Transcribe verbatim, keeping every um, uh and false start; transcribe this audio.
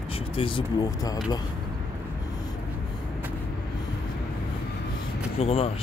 És itt egy zugló tábla. Itt meg a másik.